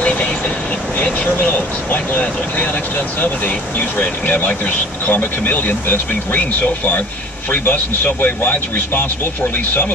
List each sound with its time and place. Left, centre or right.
0.0 s vehicle: left
0.9 s speech: left